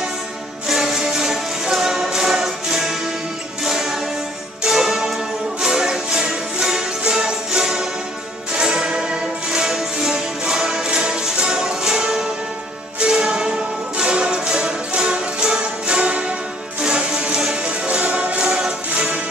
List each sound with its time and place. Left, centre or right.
0.7 s music: centre; by 16.3 s right
16.8 s music: centre